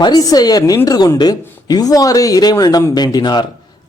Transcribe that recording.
பரிசேயர் நின்று கொண்டு இவ்வாறு இறைவனிடம் வேண்டினார்.